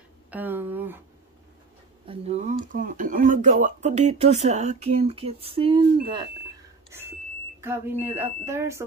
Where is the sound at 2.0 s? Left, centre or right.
Right.